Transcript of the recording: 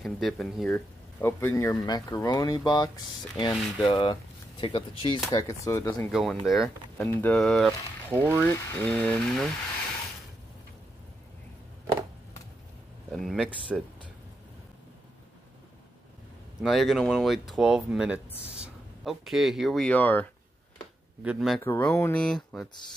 Dip in here. Open your macaroni box and take out the cheese packet so it doesn't go in there. And pour it in and mix it. Now you're gonna want to wait 12 minutes. Okay, here we are. Good macaroni. Let's